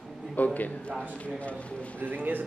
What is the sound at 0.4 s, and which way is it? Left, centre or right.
Speech, left.